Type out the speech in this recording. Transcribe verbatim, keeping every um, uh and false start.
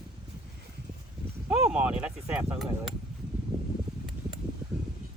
โอ้หมอนี่แหละสิแซ่บซะเอื้อยเอ้ย